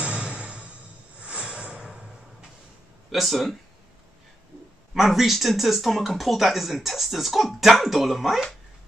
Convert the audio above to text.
Listen. Man reached into his stomach and pulled out his intestines. God damn, Dolemite.